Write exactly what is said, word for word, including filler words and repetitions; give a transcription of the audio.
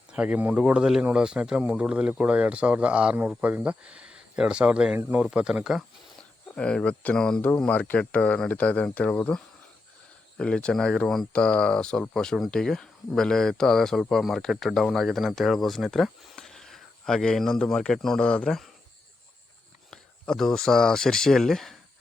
ಹಾಗೆ ಮುಂಡಗೋಡದಲ್ಲಿ ನೋಡೋ ಸ್ನೇಹಿತರೆ, ಮುಂಡಗೋಡದಲ್ಲಿ ಕೂಡ ಎರಡು ಸಾವಿರದ ಆರುನೂರು ರೂಪಾಯಿಂದ ಎರಡು ಸಾವಿರದ ಎಂಟುನೂರು ರೂಪಾಯಿ ತನಕ ಆ, ಇವತ್ತಿನ ಒಂದು ಮಾರ್ಕೆಟ್ ನಡೀತಾ ಇದೆ ಅಂತ ಹೇಳ್ಬೋದು. ಇಲ್ಲಿ ಚೆನ್ನಾಗಿರುವಂಥ ಸ್ವಲ್ಪ ಶುಂಠಿಗೆ ಬೆಲೆ ಇತ್ತು, ಅದೇ ಸ್ವಲ್ಪ ಮಾರ್ಕೆಟ್ ಡೌನ್ ಆಗಿದೆ ಅಂತ ಹೇಳ್ಬೋದು ಸ್ನೇಹಿತರೆ. ಹಾಗೆ ಇನ್ನೊಂದು ಮಾರ್ಕೆಟ್ ನೋಡೋದಾದರೆ ಅದು ಸಹ ಶಿರ್ಸಿಯಲ್ಲಿ.